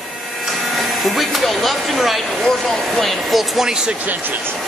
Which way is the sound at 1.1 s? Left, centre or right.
Centre.